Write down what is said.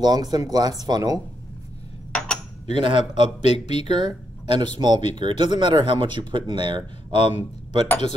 Longstem glass funnel. You're gonna have a big beaker and a small beaker. It doesn't matter how much you put in there, but just